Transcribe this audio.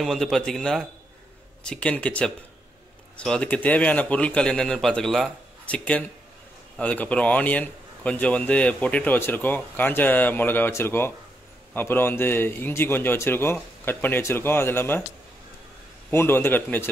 வந்து பார்த்திங்கன்னா chicken ketchup. So அதுக்கு தேவையான பொருட்கள் என்னென்னு பார்த்துக்கலாம். சிக்கன், அதுக்கப்புறம் ஆனியன், கொஞ்சம் வந்து பொட்டேட்டோ வச்சுருக்கோம், காஞ்ச மிளகா வச்சுருக்கோம், அப்புறம் வந்து இஞ்சி கொஞ்சம் வச்சுருக்கோம், கட் பண்ணி வச்சுருக்கோம். அது இல்லாமல் பூண்டு வந்து கட் பண்ணி வச்சுருக்கோம்.